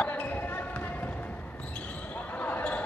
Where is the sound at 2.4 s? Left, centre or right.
Left.